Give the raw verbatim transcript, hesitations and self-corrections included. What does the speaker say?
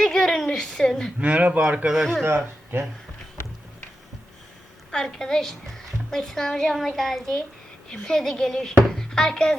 Görünürsün. Merhaba arkadaşlar. Gel. Arkadaş Metin amcam da geldi. Emre de geliyor. Herkes.